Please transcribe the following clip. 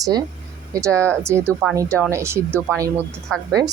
এটা যেহেতু পানিটা অনেক সিদ্ধ পানির মধ্যে থাকবে।